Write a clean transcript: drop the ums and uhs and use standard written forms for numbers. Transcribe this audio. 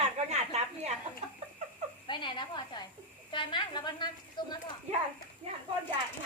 ก็หยาดตับเนี่ย ไปไหนนะพ่อจอย จอยมาเราบ้านนั่นตุ้มนะพ่อ ย่านย่านก็อยาก